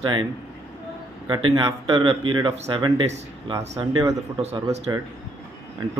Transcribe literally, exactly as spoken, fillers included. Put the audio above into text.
Time cutting after a period of seven days. Last Sunday was the fruit was harvested, and